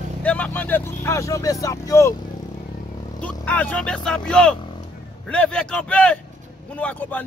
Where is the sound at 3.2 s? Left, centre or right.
Centre.